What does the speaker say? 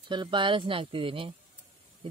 ಸ್ವಲ್ಪ ಅರಶಿನ ಹಾಕ್ತಿದ್ದೀನಿ.